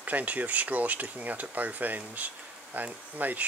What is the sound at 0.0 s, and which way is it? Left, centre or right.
Speech, right.